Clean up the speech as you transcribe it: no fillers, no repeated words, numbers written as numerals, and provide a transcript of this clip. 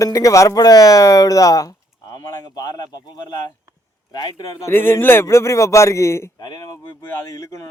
இங்க வரப்பட விடுதா? ஆமாடா, அங்க பாருல, பப்ப பாருல, டிராக்டர். இது இல்ல, எவ்வளவு பெரிய பப்பா இருக்கு. சரியா, நம்ம போய் போய் அதை இழுக்கணும்.